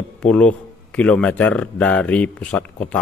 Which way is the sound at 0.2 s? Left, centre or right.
Centre.